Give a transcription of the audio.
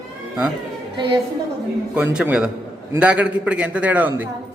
ఆ? కొంచెం కదా. ఇందాకడికి ఇప్పటికి ఎంత తేడా ఉంది?